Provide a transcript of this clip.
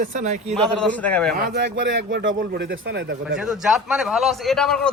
দেখছেন না কি মাথাটা দর্শক দেখাবে আমরা। মাজা একবারে একবার ডবল বডি, দেখছেন না? দেখো দেখো। যেহেতু জাত মানে ভালো আছে, এটা আমার কোনো।